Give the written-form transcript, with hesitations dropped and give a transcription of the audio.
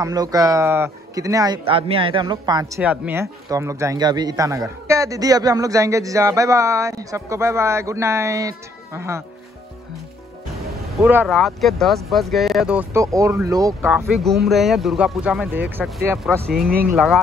हम लोग कितने आदमी आए थे, हम लोग 5-6 आदमी हैं, तो हम लोग जाएंगे अभी ईटानगर। क्या दीदी अभी हम लोग जाएंगे जीजा, बाय बाय सबको, bye bye, good night. हाँ पूरा रात के 10 बज गए हैं दोस्तों, और लोग काफ़ी घूम रहे हैं दुर्गा पूजा में, देख सकते हैं पूरा सींग विंग लगा।